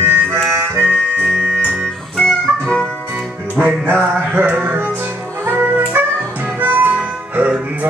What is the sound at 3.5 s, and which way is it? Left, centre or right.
Music, right.